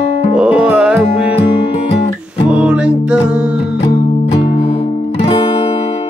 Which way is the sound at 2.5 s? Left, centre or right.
Centre.